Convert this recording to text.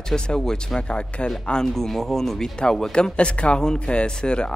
ሰዎች መካከል አንዱ መሆኑ ቢታወቅም እስካሁን ከእስር